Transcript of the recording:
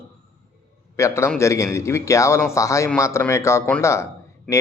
పెట్టడం జరిగింది. ఇవి కేవలం సహాయం మాత్రమే కాకుండా.